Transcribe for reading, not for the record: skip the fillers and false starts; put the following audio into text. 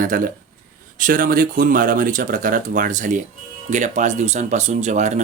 आलं. शहरामध्ये खून मारामारीच्या प्रकारात वाढ झाली आहे. गेल्या 5 दिवसांपासून जवाहर.